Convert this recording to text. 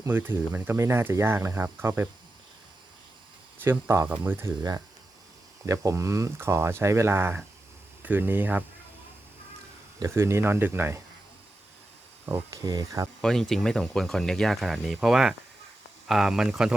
มือถือมันก็ไม่น่าจะยากนะครับ เข้าไปเชื่อมต่อกับมือถืออะเดี๋ยวผมขอใช้เวลาคืนนี้ครับ เดี๋ยวคืนนี้นอนดึกหน่อย โอเคครับ เพราะจริงๆ ไม่สมควร connect ยากขนาดนี้ เพราะว่ามัน control